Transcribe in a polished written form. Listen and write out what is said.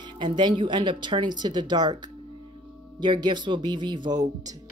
And then you end up turning to the dark. Your gifts will be revoked.